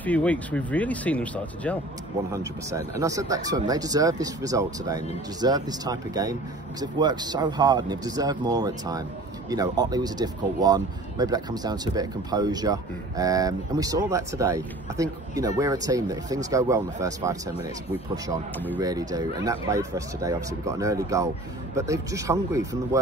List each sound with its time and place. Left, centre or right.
0.0 s speech: centre
2.3 s speech: centre